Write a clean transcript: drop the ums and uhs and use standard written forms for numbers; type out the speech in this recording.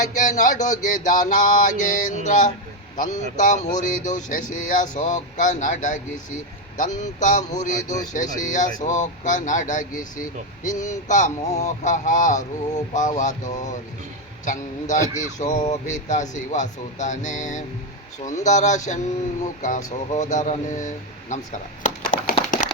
ನಡುಗಿದ ನಾಗೇಂದ್ರ, ದಂತ ಮುರಿದು ಶಶಿಯ ಸೊಕ್ಕ ನಡಗಿಸಿ, ದಂತ ಮುರಿದು ಶಶಿಯ ಸೊಕ್ಕ ನಡಗಿಸಿ, ಇಂಥ ಮೋಹ ರೂಪವ ತೋರಿ ಚಂದದಿ ಶೋಭಿತ ಶಿವಸುತನೇ, ಸುಂದರ ಷಣ್ಮುಖ ಸಹೋದರನೇ. ನಮಸ್ಕಾರ.